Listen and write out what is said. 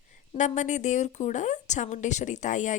ನಮ್ಮನೆ ದೇವರು ಕೂಡ ಚಾಮುಂಡೇಶ್ವರಿ ತಾಯಿ.